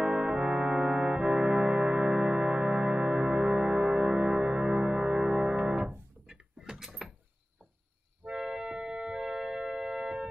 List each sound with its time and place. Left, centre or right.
0.0 s music: centre
6.2 s a sound: centre
6.8 s door: centre
8.3 s music: centre